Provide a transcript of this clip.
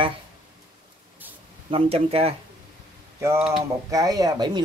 500k cho một cái 75.